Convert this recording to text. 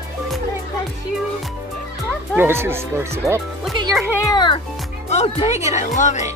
Can I pet you? No, she slurps it up. Look at your hair. Oh, dang it, I love it.